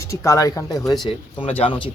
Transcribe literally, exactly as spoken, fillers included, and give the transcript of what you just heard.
Colour এখানটায় হয়েছে, তোমরা জানো।